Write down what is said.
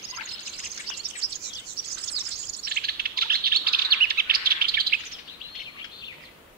(no speech)